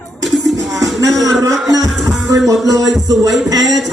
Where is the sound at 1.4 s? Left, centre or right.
Right.